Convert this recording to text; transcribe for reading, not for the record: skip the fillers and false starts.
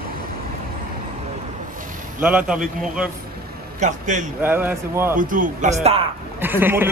Là, t'es avec mon ref, Cartel. Ouais, c'est moi. Poto, la star. Tout le monde.